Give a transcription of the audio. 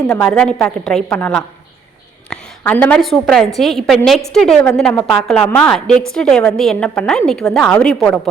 இந்த மருதாணி bag try பண்ணலாம். அந்த மாதிரி சூப்பராக இருந்துச்சு. இப்போ நெக்ஸ்ட் டே வந்து நம்ம பார்க்கலாமா? நெக்ஸ்ட் டே வந்து என்ன பண்ணால், இன்றைக்கி வந்து அவுரி போட போகிறோம்.